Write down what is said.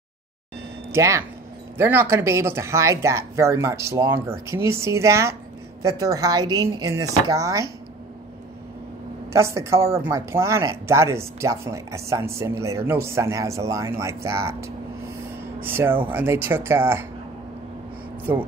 Damn, they're not going to be able to hide that very much longer. Can you see that? That they're hiding in the sky? That's the color of my planet. That is definitely a sun simulator. No sun has a line like that. So, and they took the